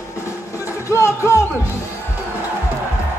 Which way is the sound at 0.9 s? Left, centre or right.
Left.